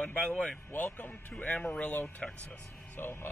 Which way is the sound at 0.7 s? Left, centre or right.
Left.